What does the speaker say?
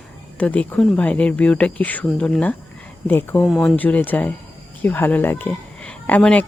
তো দেখুন বাইরের ভিউটা কি সুন্দর না, দেখো মন জুড়ে যায়, কি ভালো লাগে। এমন।